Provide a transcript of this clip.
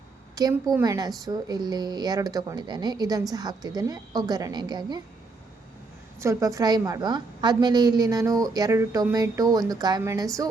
ಕೆಂಪು ಮೆಣಸು ಇಲ್ಲಿ 2 ತಗೊಂಡಿದ್ದೇನೆ, ಇದನ್ನು ಸಹ ಹಾಕ್ತಿದ್ದೇನೆ ಒಗ್ಗರಣೆಗಾಗಿ. ಸ್ವಲ್ಪ ಫ್ರೈ ಮಾಡುವ. ಆದಮೇಲೆ ಇಲ್ಲಿ ನಾನು 2 ಟೊಮೆಟೊ, 1 ಕಾಯಿ ಮೆಣಸು.